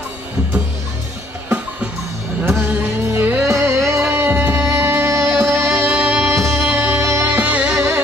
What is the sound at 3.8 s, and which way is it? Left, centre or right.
Music, centre.